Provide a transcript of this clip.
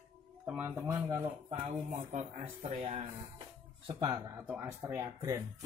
Teman-teman kalau tahu motor Astrea Star atau Astrea Grand.